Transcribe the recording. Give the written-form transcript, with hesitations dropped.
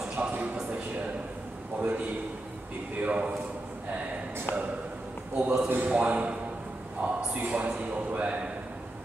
Constructive position already be built and over 3.0 gram.